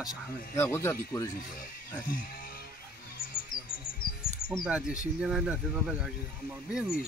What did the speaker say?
Ṣaḥ. Ya, wagi ɣ-d-ikurajen tura. Umbeɛd i s-yenna, ala, baba Lḥaǧ yerḥem Rebbi,